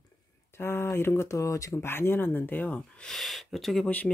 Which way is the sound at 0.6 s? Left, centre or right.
Left.